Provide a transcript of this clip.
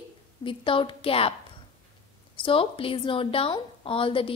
without cap. So please note down all the